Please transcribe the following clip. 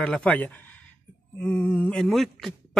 La falla. En muy